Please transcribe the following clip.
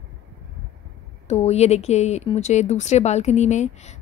तो ये देखिए, मुझे दूसरे बालकनी में।